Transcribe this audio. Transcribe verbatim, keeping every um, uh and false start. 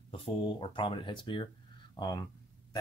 the full or prominent head spear. Um,